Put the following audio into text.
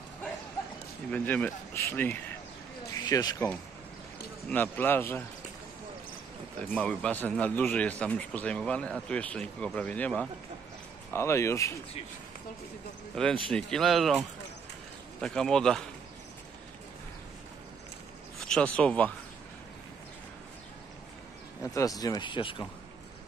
I będziemy szli ścieżką na plażę. Tutaj mały basen, na duży jest tam już pozajmowany, a tu jeszcze nikogo prawie nie ma. Ale już ręczniki leżą. Taka moda wczasowa. A teraz idziemy ścieżką.